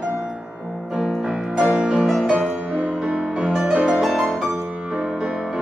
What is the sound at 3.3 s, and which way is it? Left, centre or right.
Music, centre.